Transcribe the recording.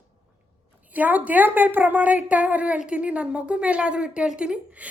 ಯಾವ ದೇವ್ರ ಮೇಲೆ ಪ್ರಮಾಣ ಇಟ್ಟಾದ್ರು ಹೇಳ್ತೀನಿ, ನನ್ನ ಮಗು ಮೇಲಾದರೂ ಇಟ್ಟು ಹೇಳ್ತೀನಿ.